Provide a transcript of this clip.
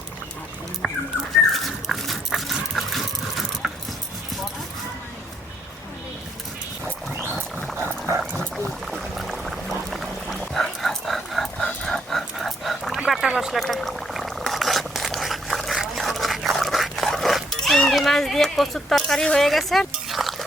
বাটা মশলাটা। চিংড়ি মাছ দিয়ে কচুর তরকারি হয়ে গেছে।